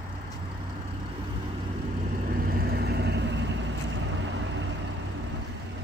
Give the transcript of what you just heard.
(no speech)